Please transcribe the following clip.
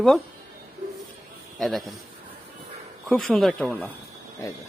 এই দেখেন, খুব সুন্দর একটা ওড়না। এই যে।